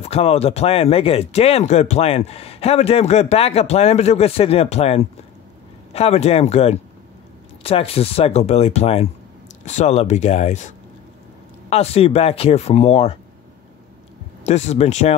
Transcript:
Come up with a plan. Make it a damn good plan. Have a damn good backup plan. Have a damn good sitting up plan. Have a damn good Texas Psychobilly plan. So I love you guys. I'll see you back here for more. This has been Channel.